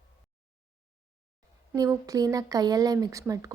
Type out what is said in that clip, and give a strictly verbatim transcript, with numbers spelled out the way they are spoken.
ನೀವು ಕ್ಲೀನಾಗಿ ಕೈಯಲ್ಲೇ ಮಿಕ್ಸ್ ಮಾಡ್ಕೊಳ್ಳಿ.